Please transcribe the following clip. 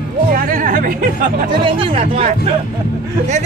这边有啦，大。